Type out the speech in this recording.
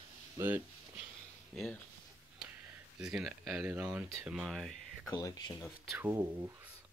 But yeah, just gonna add it on to my collection of tools.